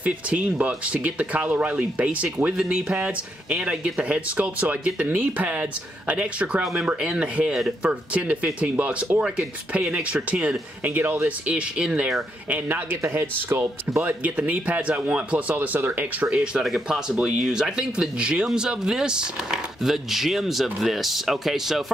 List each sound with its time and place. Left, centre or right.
0.0 s speech: right
2.5 s speech: centre
12.4 s speech: right
13.0 s speech: right; by 16.6 s centre
16.6 s speech: centre